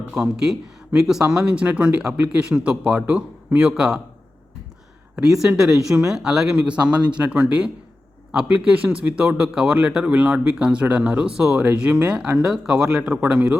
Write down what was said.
కామ్కి మీకు సంబంధించినటువంటి అప్లికేషన్తో పాటు మీ యొక్క రీసెంట్ రెజ్యూమే, అలాగే మీకు సంబంధించినటువంటి applications without cover letter will not be considered అన్నారు. So resume and cover letter కూడా మీరు.